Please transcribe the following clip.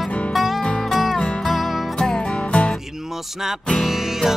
It must not be.